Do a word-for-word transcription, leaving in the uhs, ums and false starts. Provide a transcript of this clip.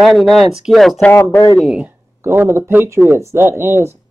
ninety-nine skills, Tom Brady. Going to the Patriots. That is